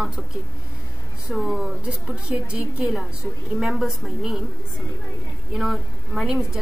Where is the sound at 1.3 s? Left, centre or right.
Centre.